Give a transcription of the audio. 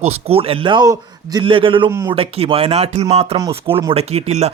School എല്ലാ ജില്ലകളിലും മുടക്കി, വയനാട്ടിൽ മാത്രം സ്കൂൾ മുടക്കിയിട്ടില്ല.